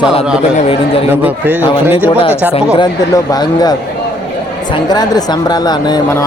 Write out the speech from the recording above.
చాలా అద్భుతంగా వేయడం జరిగింది. అవన్నీ కూడా సంక్రాంతిలో భాగంగా సంక్రాంతి సంబరాలు అని మనం.